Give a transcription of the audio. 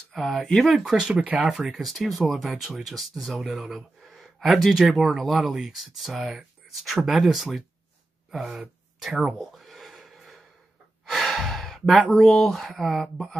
Even Christian McCaffrey, because teams will eventually just zone in on him. I have DJ Moore in a lot of leagues. It's tremendously terrible. Matt Rhule,